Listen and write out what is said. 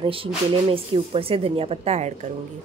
Garnishing के लिए मैं इसके ऊपर से धनिया पत्ता ऐड करूँगी।